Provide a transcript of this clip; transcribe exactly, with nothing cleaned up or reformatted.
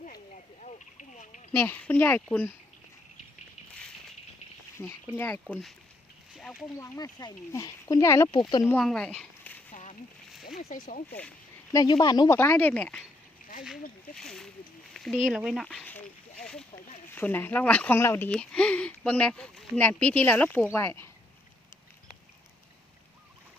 เนี่ยคุณยายกุล เนี่ยคุณยายกุล เอาก็ม่วงมาใส่นี่ เนี่ยคุณยายเราปลูกต้นม่วงไว้ สามเดี๋ยวมาใส่สองต้น แล้วอยู่บ้านหนูบักไล่ได้แม่ อายุมันจะแข็งดีบุญ ดีแล้วเว้ยเนาะ เอาของข่อยมา พุ่นนะเราว่าของเราดีเบิ่งแน่แน่ปีที่แล้วเราปลูกไว้